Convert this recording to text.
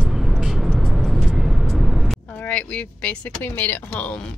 All right, we've basically made it home.